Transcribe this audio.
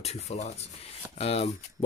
Two Falots.